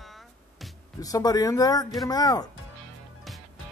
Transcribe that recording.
Is somebody in there? Get him out.